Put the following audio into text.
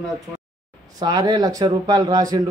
సారే 1,00,000 రూపాయలు రాసిండు.